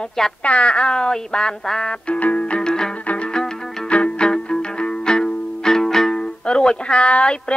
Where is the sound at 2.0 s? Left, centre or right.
Left.